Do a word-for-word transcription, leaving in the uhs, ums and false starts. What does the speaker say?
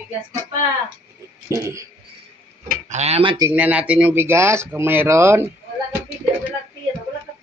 Bigas ka pa. Ah, naman, tingnan natin yung bigas kung mayroon. Wala kang bigas, wala kang pera, wala kang.